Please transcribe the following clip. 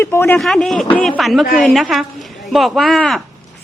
พี่ปูนะคะที่ฝันเมื่อคืนนะคะ บอกว่า